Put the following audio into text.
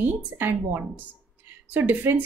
Needs and wants. So differentiate.